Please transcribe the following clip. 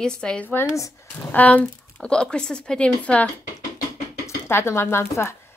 Use those ones. I got a Christmas pudding for Dad and my mum for